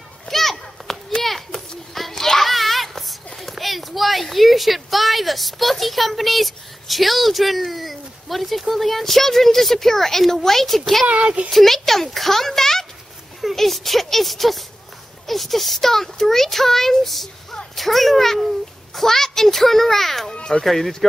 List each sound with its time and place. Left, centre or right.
0.3 s children playing: centre
3.3 s speech: centre
11.1 s speech: right
11.5 s a child's voice: centre